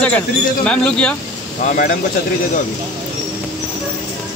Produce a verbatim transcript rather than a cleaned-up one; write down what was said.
Ma'am look here. हाँ madam को छतरी दे दो अभी।